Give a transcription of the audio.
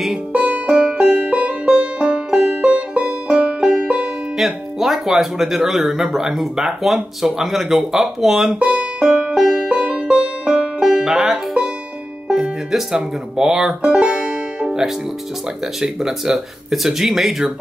And likewise, what I did earlier, remember, I moved back one, so I'm going to go up one, back, and then this time I'm going to bar. It actually looks just like that shape, but it's a G major.